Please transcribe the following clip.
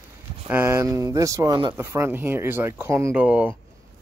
And this one at the front here is a Condor.